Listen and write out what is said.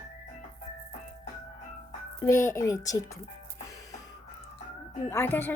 Ve evet, çektim. Arkadaşlar.